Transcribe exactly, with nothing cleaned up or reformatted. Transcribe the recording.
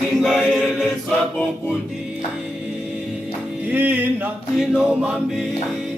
Ngayelezwa kokudi Tina tino mambi.